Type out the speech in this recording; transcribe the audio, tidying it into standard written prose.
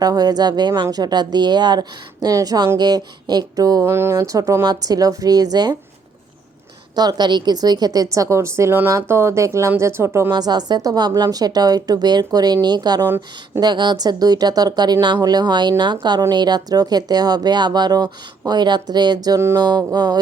হয়ে যাবে মাংসটা দিয়ে। আর সঙ্গে একটু ছোটো মাছ ছিল ফ্রিজে, তরকারি কিছুই খেতে ইচ্ছা করছিল না, তো দেখলাম যে ছোটো মাছ আছে, তো ভাবলাম সেটাও একটু বের করে নিই, কারণ দেখা যাচ্ছে দুইটা তরকারি না হলে হয় না, কারণ এই রাত্রেও খেতে হবে, আবারও ওই রাত্রের জন্য।